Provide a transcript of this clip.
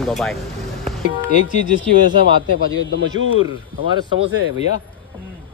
Bye. एक चीज़ जिसकी वजह से हम आते हैं पाजी, एकदम मशहूर हमारे समोसे है भैया।